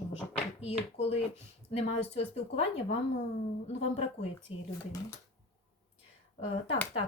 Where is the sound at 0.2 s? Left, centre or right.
Left.